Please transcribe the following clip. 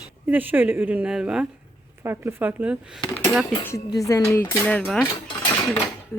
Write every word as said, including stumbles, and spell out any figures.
Bir de şöyle ürünler var. Farklı farklı raf içi düzenleyiciler var. Şöyle.